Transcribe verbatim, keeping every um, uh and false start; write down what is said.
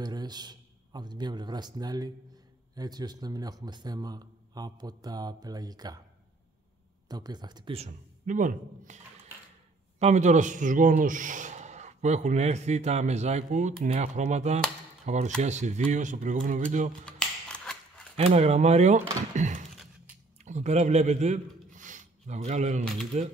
Από τη μία πλευρά στην άλλη, έτσι ώστε να μην έχουμε θέμα από τα πελαγικά, τα οποία θα χτυπήσουν. Λοιπόν, πάμε τώρα στους γόνους που έχουν έρθει, τα Μεζάικου, νέα χρώματα. Είχα παρουσιάσει δύο στο προηγούμενο βίντεο. Ένα γραμμάριο. Εδώ πέρα βλέπετε, να βγάλω ένα να δείτε.